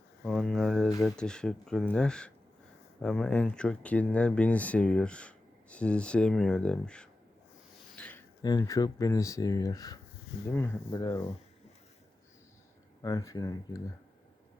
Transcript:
Onlara da teşekkürler. Ama en çok kediler beni seviyor. Sizi sevmiyor demiş. En çok beni seviyor. Değil mi? Bravo. Aferin kedi.